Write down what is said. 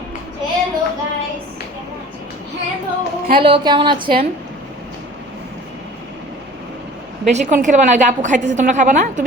Hello guys, কেমন আছেন? Hello. Hello, কেমন আছেন? বেশিক্ষণ খেলবা না, ওই যে আপু খাইতেছে, তোমরা খাবা না? তুমি?